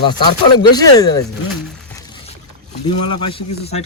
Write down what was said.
চার তো অনেক বেশি হয়ে যাবে। ডিমওয়ালা পাশে কিছু সাইড।